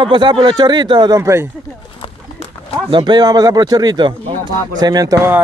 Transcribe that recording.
A pasar por los chorritos, don Pey. Don Pey, vamos a pasar por los chorritos. Se me antoja.